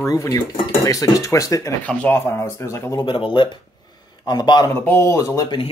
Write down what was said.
Groove when you basically just twist it and it comes off. I don't know, there's like a little bit of a lip on the bottom of the bowl. There's a lip in here.